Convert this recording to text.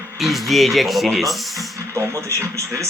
İzleyeceksiniz. Dalma teşebbüsleri.